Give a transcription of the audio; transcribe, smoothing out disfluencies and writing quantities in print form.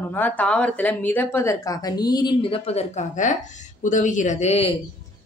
தாவரத்தில் மிதப்பதற்காக, நீரில் மிதப்பதற்காக உதவுகிறது.